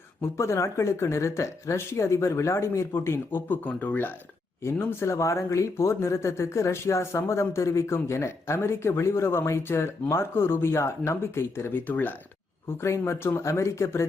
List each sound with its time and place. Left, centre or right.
0.2 s speech: left
12.8 s speech: left